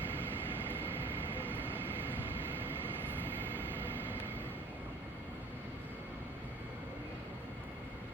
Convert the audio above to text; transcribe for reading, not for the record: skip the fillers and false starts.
(no speech)